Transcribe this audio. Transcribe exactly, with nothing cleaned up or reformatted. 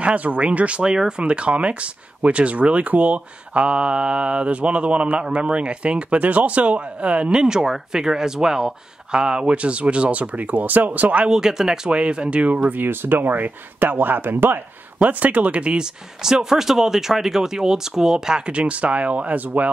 Has Ranger Slayer from the comics, which is really cool. Uh, there's one other one I'm not remembering, I think, but there's also a Ninjor figure as well, uh, which is which is also pretty cool. So, so I will get the next wave and do reviews, so don't worry, that will happen. But let's take a look at these. So first of all, they tried to go with the old school packaging style as well.